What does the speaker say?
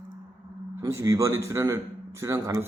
32번이 출현 가능성.